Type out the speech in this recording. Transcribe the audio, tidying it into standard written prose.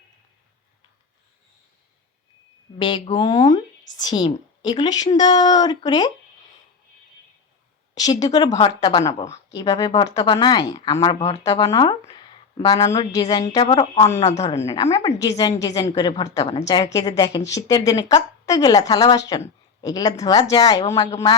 বেগুন, সিম এগুলো সুন্দর করে সিদ্ধ করে ভর্তা বানাবো। কিভাবে ভর্তা বানাই? আমার ভর্তা বানানোর ডিজাইনটা আবার অন্য ধরনের। আমি আবার ডিজাইন ডিজাইন করে ভর্তা বানাই। যাই হোক, এই যে দেখেন শীতের দিনে কতগুলা থালা বাসন, এগুলা ধোয়া যায়। ও মা গো মা।